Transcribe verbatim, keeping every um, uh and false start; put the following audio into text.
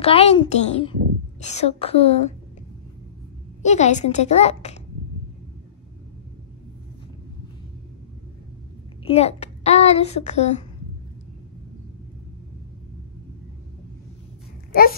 Garden theme. It's so cool. You guys can take a look. Look, oh, that's so cool. Let's